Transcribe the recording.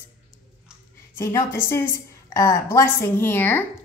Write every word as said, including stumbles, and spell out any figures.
See, nope, this is a blessing here.